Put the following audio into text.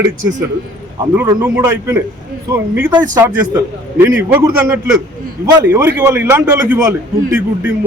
ఇచ్చేసాడు, అందులో 2-3 అయిపోయినాయి. సో మిగతా స్టార్ట్ చేస్తారు. నేను ఇవ్వకూడదు అనట్లేదు, ఇవ్వాలి. ఎవరికి ఇవ్వాలి? ఇలాంటి వాళ్ళకి ఇవ్వాలి. గుడ్డి గుడ్డి.